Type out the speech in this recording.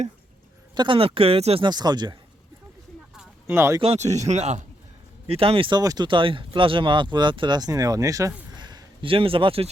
Taka na K, co jest na wschodzie. No i kończy się na A. I ta miejscowość tutaj, plażę ma akurat teraz nie najładniejsze. Idziemy zobaczyć.